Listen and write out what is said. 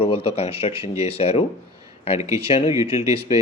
అప్రూవల్తో construction చేశారు. And kitchen, utility space.